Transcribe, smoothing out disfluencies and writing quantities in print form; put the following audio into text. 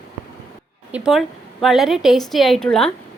ഇപ്പോൾ വളരെ ടേസ്റ്റി ആയിട്ടുള്ള